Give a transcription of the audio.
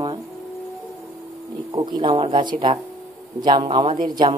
এই কোকিল আমার গাছে ডাক, জাম, আমাদের জাম।